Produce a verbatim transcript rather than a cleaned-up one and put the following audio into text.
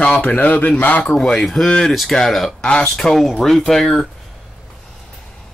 Top and oven, microwave hood. It's got a ice cold roof air.